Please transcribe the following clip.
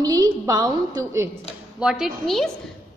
Bound to it. What it means?